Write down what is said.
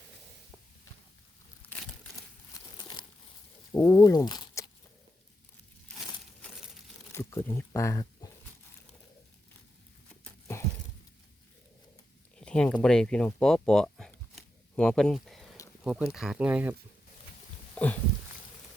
โอ้ลม จุดเกิดอยู่ในป่าครับ เฮ็ดแห้งกับบ่ได้พี่น้องปอเปาะ หัวเพิ่นขาดง่ายครับ